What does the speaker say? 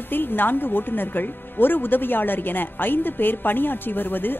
4 ஓட்டுநர்கள், ஒரு உதவியாளர் என 5 பேர் பணியாற்றி வருவது.